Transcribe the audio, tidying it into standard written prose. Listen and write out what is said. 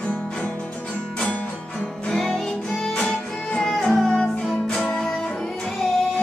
Nei te kura o Whakaue.